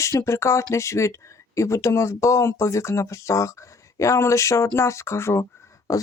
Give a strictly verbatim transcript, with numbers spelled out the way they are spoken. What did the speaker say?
Прекрасний світ, і будемо з Богом повік на небесах. Я вам лише одне скажу.